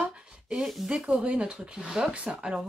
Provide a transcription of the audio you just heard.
Et décorer notre Clickbox. Alors